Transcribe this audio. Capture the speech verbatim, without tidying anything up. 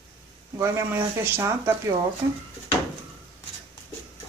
Agora minha mãe vai fechar a tapioca.